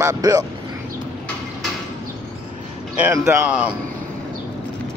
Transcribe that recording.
My belt. And